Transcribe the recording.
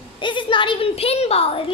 This is not even pinball.